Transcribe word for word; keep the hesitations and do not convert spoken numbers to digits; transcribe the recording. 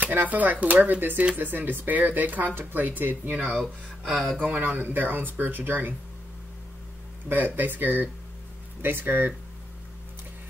And I feel like whoever this is that's in despair, they contemplated, you know, uh, going on their own spiritual journey. But they scared. They scared.